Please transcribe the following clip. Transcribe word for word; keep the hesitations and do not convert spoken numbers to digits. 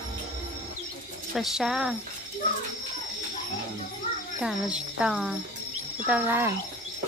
Phải sao? Ta là tao, tao là.